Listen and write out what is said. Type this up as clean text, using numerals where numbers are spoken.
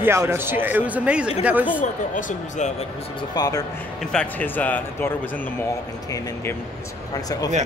Yeah, no, it was amazing. Even her coworker also, who's a father. In fact, his daughter was in the mall and came in, gave him his card and said, "Oh,